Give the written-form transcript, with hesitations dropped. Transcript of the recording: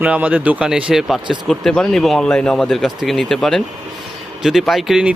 আপনারা আমাদের দোকানে এসে পারচেস করতে পারেন এবং অনলাইনেও আমাদের কাছ থেকে নিতে পারেন। যদি পাইকারি।